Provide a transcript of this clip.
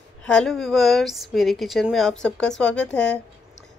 Hello viewers, मेरे kitchen में आप सबका स्वागत है।